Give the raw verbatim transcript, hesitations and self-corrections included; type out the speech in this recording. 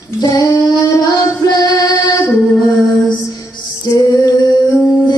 That our flag was still.